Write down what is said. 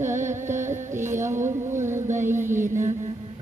تأتيهم البينة.